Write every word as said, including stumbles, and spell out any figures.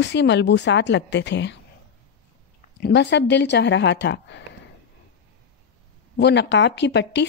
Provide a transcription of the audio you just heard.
सी मलबूसात लगते थे। बस अब दिल चाह रहा था वो नकाब की पट्टी।